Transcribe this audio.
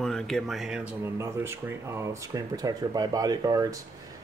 Want to get my hands on another screen protector by BodyGuardz.